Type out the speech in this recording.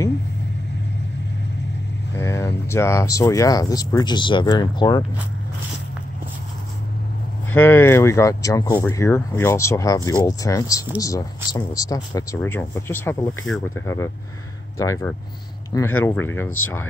And so yeah, this bridge is very important. Hey, we got junk over here. We also have the old fence. This is some of the stuff that's original, but just have a look here what they have a divert. I'm gonna head over to the other side.